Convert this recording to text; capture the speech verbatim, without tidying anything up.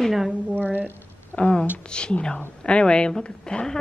Chino wore it. Oh, Chino. Anyway, look at that.